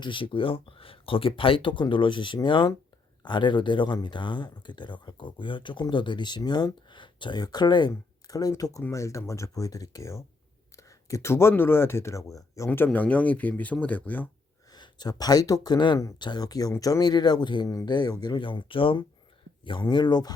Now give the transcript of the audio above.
주시고요. 거기 buy token 눌러주시면 아래로 내려갑니다. 이렇게 내려갈 거고요. 조금 더 내리시면 자, 이 claim token만 일단 먼저 보여드릴게요. 이렇게 두 번 눌러야 되더라고요. 0.002 BNB 소모되고요. 자, buy token은 자, 여기 0.1이라고 되어 있는데 여기를 0.01로.